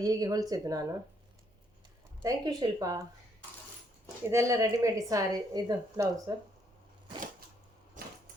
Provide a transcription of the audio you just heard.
ಹೀಗೆ ಹೊಲಿಸಿದ್ದು ನಾನು. Thank you Shilpa. ಇದೆಲ್ಲ ರೆಡಿಮೇಡ್ ಸಾರಿ, ಇದು ಬ್ಲೌಸ್.